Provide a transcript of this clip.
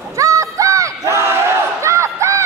Justice!